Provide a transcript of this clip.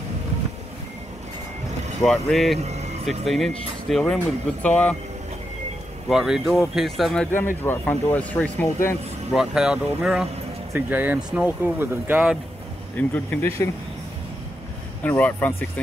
Right rear, 16-inch steel rim with a good tyre. Right rear door appears to have no damage. Right front door has three small dents. Right power door mirror, TJM snorkel with a guard in good condition. And a right front 16